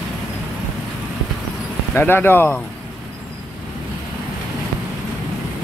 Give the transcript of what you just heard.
Dadah dong.